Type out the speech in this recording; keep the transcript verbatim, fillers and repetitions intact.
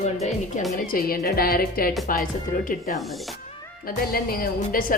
അതുകൊണ്ട് എനിക്കങ്ങനെ ചെയ്യേണ്ട, ഡയറക്റ്റായിട്ട് പായസത്തിലോട്ട് ഇട്ടാൽ മതി. അതല്ല, നിങ്ങൾ ഉണ്ട.